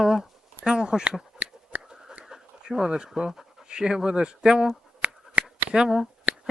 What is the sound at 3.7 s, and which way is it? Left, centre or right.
Speech, centre.